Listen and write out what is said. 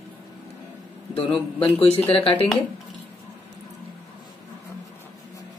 दोनों बन को इसी तरह काटेंगे।